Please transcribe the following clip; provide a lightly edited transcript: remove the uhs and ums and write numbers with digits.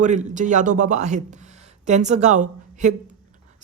वरील जे यादव बाबा आहेत त्यांचं गाव हे.